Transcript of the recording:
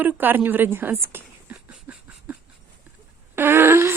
Перукарню в Радянській.